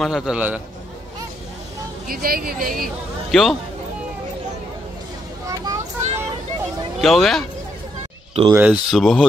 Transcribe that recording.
हमारे साथ चला जा। गिर जाएगी, गिर जाएगी। क्यों, क्या हो गया? तो गाइस सुबह हो।